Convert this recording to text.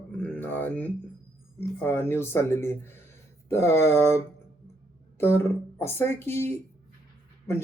News चाललेली आहे. तर असं आहे की.